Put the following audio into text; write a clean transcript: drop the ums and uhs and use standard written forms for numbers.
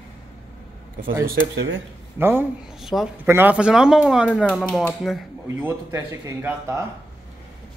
Quer fazer você pra você ver? Não, suave. Depois nós vamos fazer na mão lá, né? Na moto, né? E o outro teste aqui é engatar.